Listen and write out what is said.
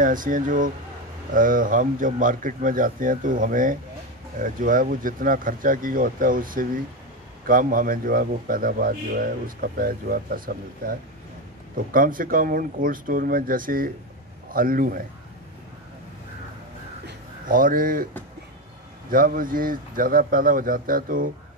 ऐसी हैं जो हम जब मार्केट में जाते हैं तो हमें जो है वो जितना खर्चा किया होता है उससे भी कम हमें जो है वो पैदावार जो है उसका जो है पैसा मिलता है। तो कम से कम उन कोल्ड स्टोर में जैसे आलू हैं और जब ये ज़्यादा पैदा हो जाता है तो।